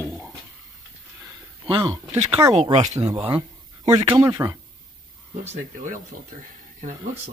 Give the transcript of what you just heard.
Wow, this car won't rust in the bottom. Where's it coming from? Looks like the oil filter, and it looks